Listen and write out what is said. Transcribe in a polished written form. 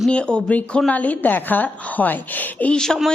ও বৃক্কনালী দেখা হয়। এই সময়।